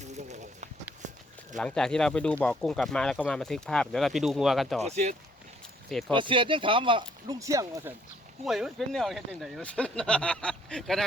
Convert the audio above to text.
หลังจากที่เราไปดูบ่อกุ้งกลับมาแล้วก็มาบันทึกภาพเดี๋ยวเราไปดูงัวกันต่อ เกษตร เศษพอ เกษตรยังถามว่าลุงเสี่ยงว่าซั่นกล้วยมันเป็นแนวเฮ็ดจังไดว่าซั่น ขนาด